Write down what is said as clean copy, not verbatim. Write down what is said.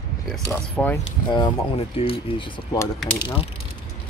Yeah, so that's fine. What I'm going to do is just apply the paint now.